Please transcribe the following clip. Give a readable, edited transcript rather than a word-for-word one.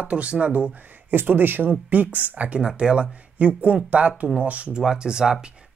Patrocinador. Eu estou deixando um Pix aqui na tela e o contato nosso do WhatsApp.